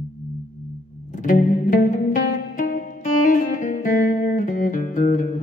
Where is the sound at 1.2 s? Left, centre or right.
Left.